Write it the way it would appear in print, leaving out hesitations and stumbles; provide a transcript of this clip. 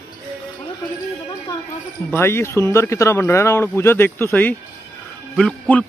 भाई ये सुंदर कितना बन रहा है रावण पूजा, देख तो सही, बिल्कुल।